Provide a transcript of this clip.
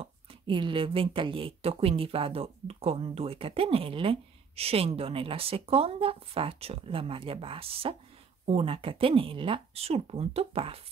il ventaglietto, quindi vado con 2 catenelle, scendo nella seconda, faccio la maglia bassa, una catenella sul punto puff.